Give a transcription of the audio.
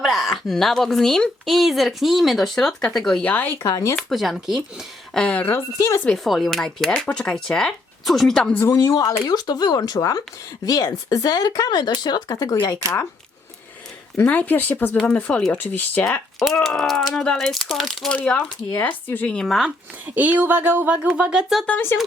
Dobra, na bok z nim i zerknijmy do środka tego jajka niespodzianki. Roztnijmy sobie folię najpierw, poczekajcie. Coś mi tam dzwoniło, ale już to wyłączyłam. Więc zerkamy do środka tego jajka. Najpierw się pozbywamy folii oczywiście. O, no dalej schodź folio. Jest, już jej nie ma. I uwaga, uwaga, uwaga, co tam się